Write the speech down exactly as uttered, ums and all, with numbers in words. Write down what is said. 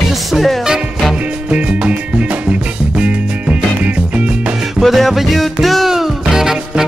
Yourself. Whatever you do.